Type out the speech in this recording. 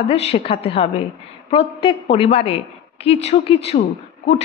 তাদের শেখাতে হবে। প্রত্যেক পরিবারে কিছু কিছু।